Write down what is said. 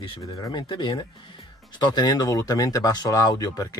Si vede veramente bene. Sto tenendo volutamente basso l'audio perché